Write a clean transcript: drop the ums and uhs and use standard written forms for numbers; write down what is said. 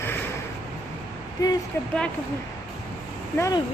This is the back of another.